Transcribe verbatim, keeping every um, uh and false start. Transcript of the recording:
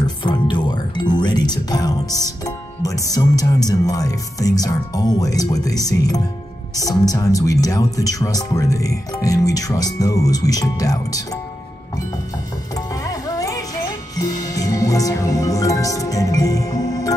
Front door, ready to pounce. But sometimes in life, things aren't always what they seem. Sometimes we doubt the trustworthy, and we trust those we should doubt. Uh, who is it? It was her worst enemy.